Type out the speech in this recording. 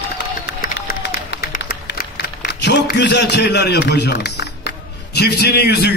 Çok güzel şeyler yapacağız. Çiftçinin yüzü